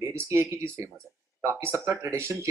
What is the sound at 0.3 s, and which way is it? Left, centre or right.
Speech, right.